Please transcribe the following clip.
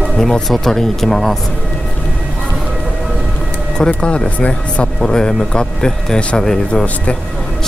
荷物を取りに行きます。これからですね、札幌へ向かって電車で移動して、